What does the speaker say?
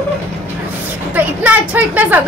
तो इतना अच्छा, इतना ज़्यादा।